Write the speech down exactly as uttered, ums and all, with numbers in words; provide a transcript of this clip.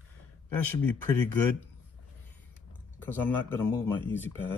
That should be pretty good because I'm not gonna move my Easy Pass.